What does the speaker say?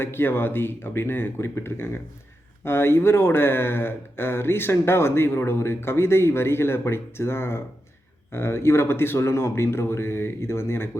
இலக்கியவாதி அப்படின்னு குறிப்பிட்டிருக்காங்க. இவரோட ரீசண்டாக வந்து இவரோட ஒரு கவிதை வரிகளை படித்து தான் இவரை பற்றி சொல்லணும் அப்படின்ற ஒரு இது வந்து எனக்கு.